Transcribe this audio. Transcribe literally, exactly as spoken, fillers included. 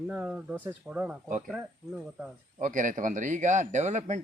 ಇನ್ನೂ ಡೋಸೇಜ್ ಕೊಡೋಣ, ಕೊಟ್ಟರೆ ಇನ್ನೂ ಗೊತ್ತಾಗುತ್ತೆ. ಓಕೆ ರೈತ ಬಂದರು, ಈಗ ಡೆವಲಪ್ಮೆಂಟ್.